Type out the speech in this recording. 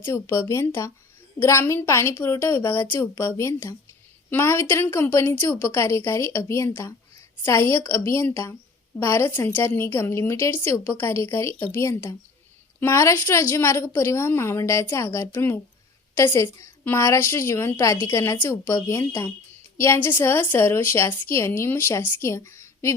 उपअभियंता, ग्रामीण पाणी पुरवठा विभागाचे उपअभियंता, महावितरण कंपनीचे उपकार्यकारी अभियंता, सहाय्यक अभियंता, भारत संचार निगम लिमिटेडचे उपकार्यकारी अभियंता, महाराष्ट्र राज्य मार्ग परिवहन महामंडळाचे आगार प्रमुख तसेच महाराष्ट्र जीवन प्राधिकरणाचे उपअभियंता यांच्यासह सर्व शासकीय, निमशासकीय.